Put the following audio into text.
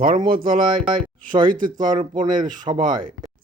ধর্মতলায় শহীদ তর্পণের সভায়।